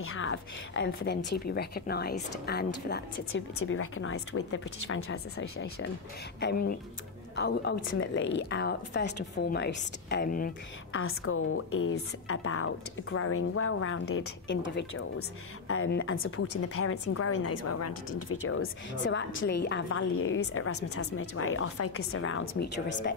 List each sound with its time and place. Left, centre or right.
0.0 s a woman's voice: left
6.4 s speech: left
10.9 s a woman's voice: left